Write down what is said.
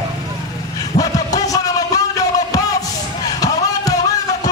Watakufa na magonjwa ya mapafu, hawataweza.